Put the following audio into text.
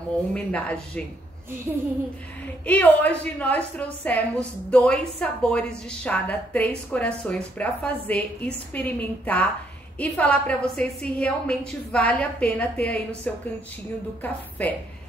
Uma homenagem. E hoje nós trouxemos dois sabores de chá da Três Corações para fazer, experimentar e falar para vocês se realmente vale a pena ter aí no seu cantinho do café.